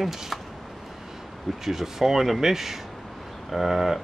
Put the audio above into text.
which is a finer mesh.